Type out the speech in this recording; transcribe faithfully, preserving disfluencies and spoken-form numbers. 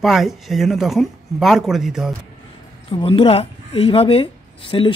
পায়, সেই জন্য তখন বার করে দিতে হবে। তো বন্ধুরা, এইভাবে সেলু।